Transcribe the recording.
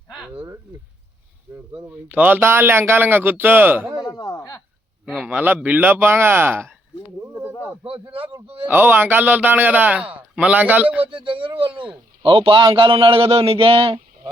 తోలుతా అంకాలంగా కూర్చో. మళ్ళా బిల్డప్ ఆగా. ఓ అంకాలు తోలుతాను కదా మళ్ళీ అంకాలు. ఓ పా అంకాలు ఉన్నాడు కదా నీకే.